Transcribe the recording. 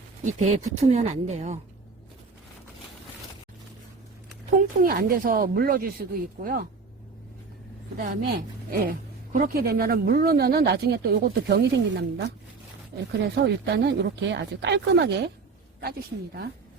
이 대에 붙으면 안 돼요. 통풍이 안 돼서 물러질 수도 있고요. 그 다음에 예, 그렇게 되면은 물르면은 나중에 또 이것도 병이 생긴답니다. 예, 그래서 일단은 이렇게 아주 깔끔하게 까주십니다.